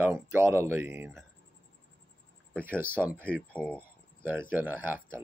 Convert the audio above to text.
Don't gotta lean, because some people, they're gonna have to.